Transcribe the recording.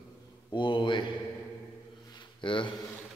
All the way. Yeah.